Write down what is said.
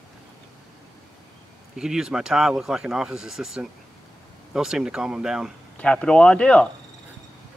You could use my tie, look like an office assistant. They'll seem to calm them down. Capital idea.